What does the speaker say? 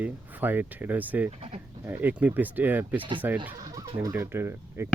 Fight, এটা হচ্ছে Acme pesticide লিমিটেডের।